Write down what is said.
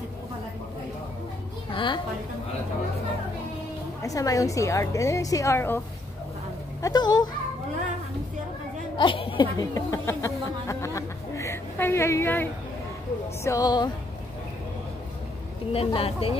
Ha? Asa ba yung CR? Ano yung CR, oh? Ito, oh. Wala, ang CR ka dyan. Ay. Ay, ay, ay. So, tingnan natin.